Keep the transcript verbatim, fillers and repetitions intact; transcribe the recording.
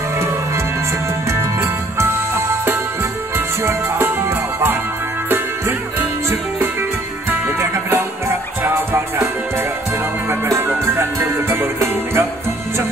ชวนมาเที่ยวบ้าน เดี๋ยวครับพี่น้องนะครับชาวบางจากนะครับพี่น้องแฟนๆของท่านร่วมสนุกกับเบอร์ทีนะครับ